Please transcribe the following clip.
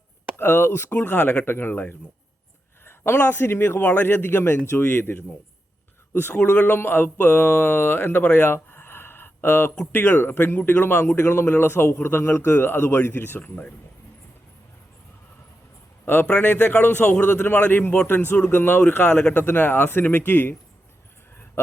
School കാലഘട്ടങ്ങളിലായിരുന്നു. നമ്മൾ ആ സിനിമയൊക്കെ വളരെയധികം എൻജോയ് ചെയ്തിരുന്നു. സ്കൂളുകളിലും എന്താ പറയുക, കുട്ടികൾ, പെൺകുട്ടികളും ആൺകുട്ടികളും തമ്മിലുള്ള സൗഹൃദങ്ങൾക്ക് അത് വഴിതിരിച്ചിട്ടുണ്ടായിരുന്നു. പ്രണയത്തെക്കാളും സൗഹൃദത്തിന് വളരെ ഇമ്പോർട്ടൻസ് കൊടുക്കുന്ന ഒരു കാലഘട്ടത്തിന് ആ സിനിമയ്ക്ക്.